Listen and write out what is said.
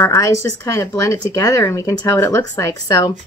Our eyes just kind of blend it together and we can tell what it looks like. So